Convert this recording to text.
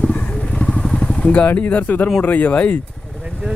गाड़ी इधर से उधर मुड़ रही है भाई।